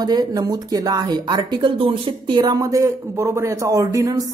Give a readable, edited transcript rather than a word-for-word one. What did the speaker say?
नमूद केला आहे. आर्टिकल 213 मध्ये, बरोबर, याचा ऑर्डिनन्स.